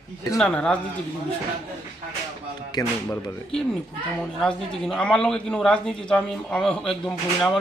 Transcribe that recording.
না না, রাজনীতি কোনো বিষয় না। কেন বারবার? কেমনি কইতাম, মানে রাজনীতি কিন্তু আমার লগে কোনো রাজনীতি তো আমি আমার একদম করি না। আমার।